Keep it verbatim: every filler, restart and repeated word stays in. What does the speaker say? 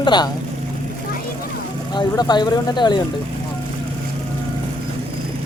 ആ, ഇവിടെ ഫൈബർ യൂണിറ്റിന്റെ കളിയുണ്ട്.